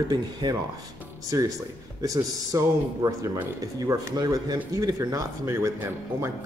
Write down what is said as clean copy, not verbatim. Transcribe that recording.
Ripping him off. Seriously, this is so worth your money. If you are familiar with him, even if you're not familiar with him, oh my